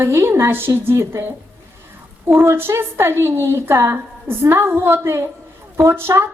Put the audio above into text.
Дорогі наші діти, урочиста лінійка з нагоди початку.